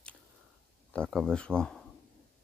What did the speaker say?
Taka wyszła.